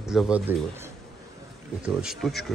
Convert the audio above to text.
Для воды вот. Эта вот штучка.